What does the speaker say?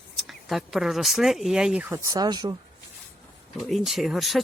Так проросли, і я їх отсажу у інший горшечок.